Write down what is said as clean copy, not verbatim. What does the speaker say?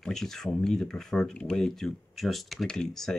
which is for me the preferred way to just quickly say,